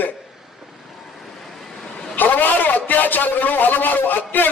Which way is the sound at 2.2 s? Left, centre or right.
Left.